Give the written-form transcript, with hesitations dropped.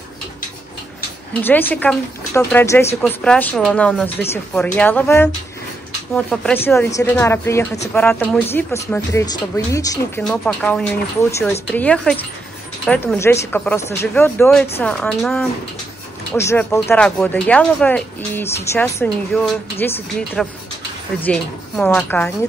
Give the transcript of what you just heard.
Джессика. Кто про Джессику спрашивал, она у нас до сих пор яловая. Вот, попросила ветеринара приехать с аппаратом УЗИ, посмотреть, чтобы яичники, но пока у нее не получилось приехать. Поэтому Джессика просто живет, доится. Она уже 1,5 года яловая, и сейчас у нее 10 литров в день молока. Не